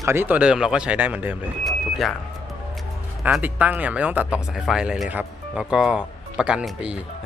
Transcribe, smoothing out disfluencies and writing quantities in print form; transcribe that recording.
คราวที่ตัวเดิมเราก็ใช้ได้เหมือนเดิมเลยทุกอย่าง การติดตั้งเนี่ยไม่ต้องตัดต่อสายไฟอะไรเลยครับ แล้วก็ประกัน 1 ปี